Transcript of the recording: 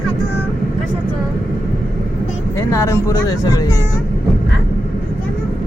कशाचं? हे नारायणपूरच आहे सगळे इथून. आ?